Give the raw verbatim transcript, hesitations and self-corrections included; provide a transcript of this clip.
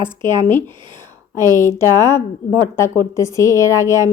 আজকে আমি এইটা ভর্তা করতেছি। এর আগে আমি।